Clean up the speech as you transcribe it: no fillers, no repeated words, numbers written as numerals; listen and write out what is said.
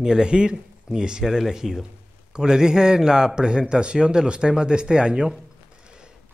Ni elegir ni ser elegido. Como les dije en la presentación de los temas de este año,